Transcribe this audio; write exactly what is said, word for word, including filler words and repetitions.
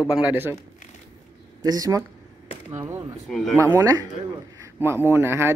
Bangladesh. This is Mak Mamuna. Ma'muna? Ma'muna.